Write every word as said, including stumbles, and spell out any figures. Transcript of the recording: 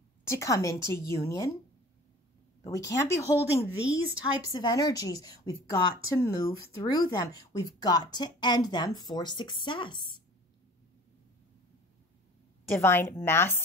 to come into union. But we can't be holding these types of energies. We've got to move through them. We've got to end them for success. Divine